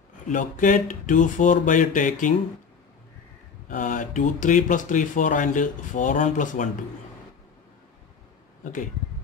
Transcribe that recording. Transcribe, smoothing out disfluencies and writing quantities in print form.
Locate 2 4 by taking 2 3 plus 3 4 and 4 1 plus 1 2. Okay.